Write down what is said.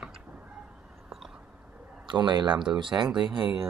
Con này làm từ sáng tới hay.